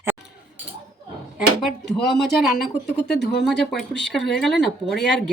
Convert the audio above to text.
একবার ধোয়া মাজা রান্না করতে করতে ধোয়া মাজা পরিষ্কার হয়ে গেলে না, পরে আর।